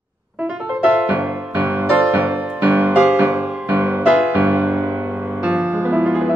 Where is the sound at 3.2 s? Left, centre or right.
Right.